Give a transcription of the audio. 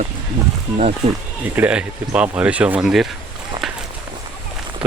नाशिक. इकडे आहे ते पाप हरेश्वर मंदिर.